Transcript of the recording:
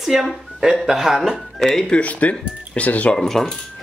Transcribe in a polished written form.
Että hän ei pysty, missä se sormus on?